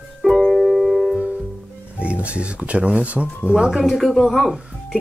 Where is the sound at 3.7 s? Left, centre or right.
Centre.